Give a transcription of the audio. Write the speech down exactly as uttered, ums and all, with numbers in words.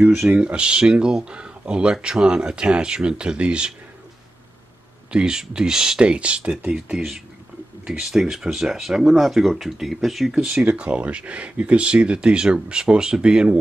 Using a single electron attachment to these these these states that these these these things possess. And we don't have to go too deep, but you can see the colors. You can see that these are supposed to be in